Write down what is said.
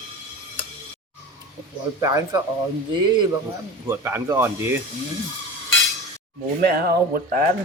หัวตาลก็อ่อนดี ว่างั้น หัวตาลก็อ่อนดี หมูไม่เอาหัวตาล